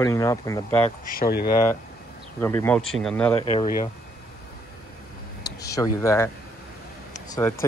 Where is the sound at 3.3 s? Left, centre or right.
Centre.